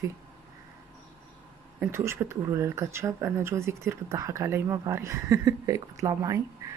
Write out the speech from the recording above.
انتو إيش بتقولوا للكاتشب؟ أنا جوزي كتير بتضحك علي، ما بعرف هيك بيطلع معي.